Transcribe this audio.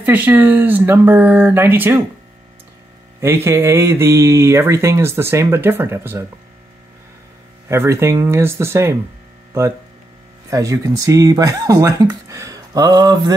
Fishes number 92, aka the Everything is the Same But Different episode. Everything is the same, but as you can see by the length of